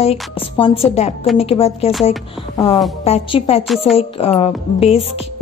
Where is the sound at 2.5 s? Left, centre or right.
Centre.